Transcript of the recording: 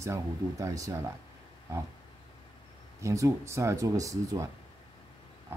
这样弧度带下来，好，停住，稍微做个十转。